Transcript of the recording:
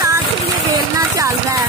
साथ ये बेलना चल रहा है।